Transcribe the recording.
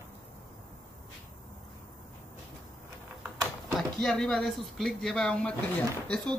Aquí arriba de esos clics lleva un material. Eso